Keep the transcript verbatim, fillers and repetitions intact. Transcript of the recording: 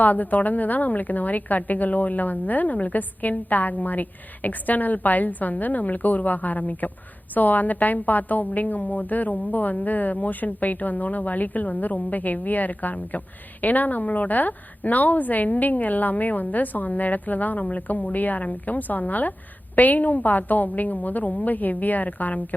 அது தொடர்ந்து தான் நம்மளுக்கு இந்த மாதிரி கட்டிகளோ இல்லை வந்து நம்மளுக்கு ஸ்கின் டேக் மாதிரி எக்ஸ்டர்னல் பைல்ஸ் வந்து நம்மளுக்கு உருவாக ஆரம்பிக்கும். ஸோ அந்த டைம் பார்த்தோம் அப்படிங்கும்போது ரொம்ப வந்து மோஷன் போயிட்டு வந்தோன்னே வலிகள் வந்து ரொம்ப ஹெவியாக இருக்க ஆரம்பிக்கும். ஏன்னா நம்மளோட நர்வ்ஸ் எண்டிங் எல்லாமே வந்து ஸோ அந்த இடத்துல தான் நம்மளுக்கு முடிய ஆரம்பிக்கும். ஸோ அதனால் பெயினும் பார்த்தோம் அப்படிங்கும்போது ரொம்ப ஹெவியாக இருக்க ஆரம்பிக்கும்.